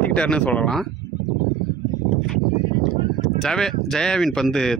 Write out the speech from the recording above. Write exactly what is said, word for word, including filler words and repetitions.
சொல்லலாம். ஜவே ஜெயாவின் பந்து.